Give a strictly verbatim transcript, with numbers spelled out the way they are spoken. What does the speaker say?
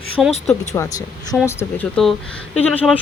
সমস্ত কিছু আছে, সমস্ত কিছু। তো এই জন্য সবাই।